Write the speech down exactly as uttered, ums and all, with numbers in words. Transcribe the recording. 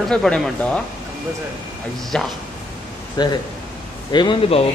Five పడేయమంటావా? Compulsory. అయ్యా సరే, ఏముంది బాబు?